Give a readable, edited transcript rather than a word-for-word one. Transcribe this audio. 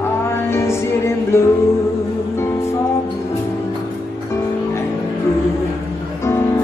I see it in blue for me and you.